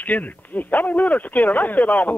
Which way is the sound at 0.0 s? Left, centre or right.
Left.